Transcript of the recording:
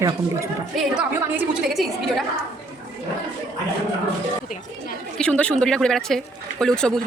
এরকম কিছুটা। এই তো আমিও বানিয়েছি, পুচু দেখেছিস ভিডিওটা? কি সুন্দর সুন্দরীরা ঘুরে বেড়াচ্ছে, হলুদ সবুজ।